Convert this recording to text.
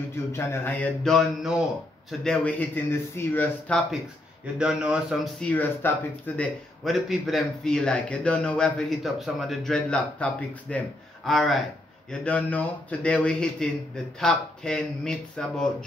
YouTube channel, and you don't know, today we're hitting the serious topics. You don't know some serious topics today. What do people them feel like? You don't know, we have to hit up some of the dreadlock topics them. Alright, you don't know, today we're hitting the top 10 myths about